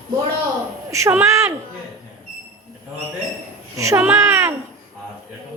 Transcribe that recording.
বড়। সমান। ওকে, হ্যাঁ, এটা হবে সমান। আর এটা।